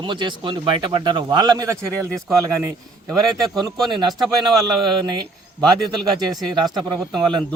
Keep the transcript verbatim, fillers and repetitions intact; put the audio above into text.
సొమ్ము చేసుకొని బయటపడ్డారో వాళ్ళ మీద చర్యలు తీసుకోవాలి. కానీ ఎవరైతే కొనుక్కొని నష్టపోయిన వాళ్ళని బాధితులుగా చేసి రాష్ట్ర ప్రభుత్వం వాళ్ళని.